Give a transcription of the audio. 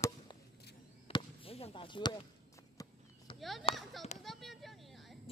我很想打球哎。有这早知道不要叫你来。